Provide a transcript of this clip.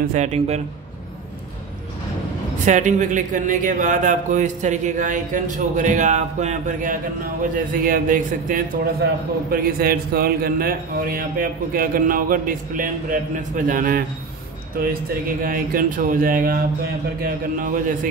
Setting पे click करने के बाद आपको इस तरीके का आइकन शो करेगा। आपको यहाँ पर क्या करना होगा, जैसे कि आप देख सकते हैं थोड़ा सा आपको ऊपर की साइड स्क्रॉल करना है और यहाँ पे आपको क्या करना होगा, display and brightness पर जाना है। तो इस तरीके का आइकन शो हो जाएगा। आपको यहाँ पर क्या करना होगा, जैसे।